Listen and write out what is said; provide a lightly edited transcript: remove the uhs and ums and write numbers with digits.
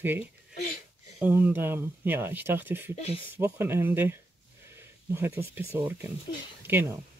Und ja, ich dachte für das Wochenende noch etwas besorgen. Genau.